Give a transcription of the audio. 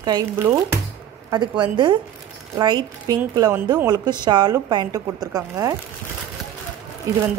Sky blue, அதுக்கு வந்து light பிங்க்கில் வந்து உங்களுக்கு ஷாலும் பேண்ட்டும் கொடுத்துருக்காங்க. இது வந்து.